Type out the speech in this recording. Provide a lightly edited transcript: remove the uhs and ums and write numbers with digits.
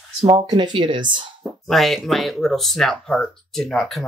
Small Kniffy it is. My little snout part did not come